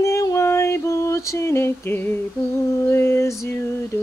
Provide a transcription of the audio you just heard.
Onyenwe anyị bụ Chineke bụ ezi udo.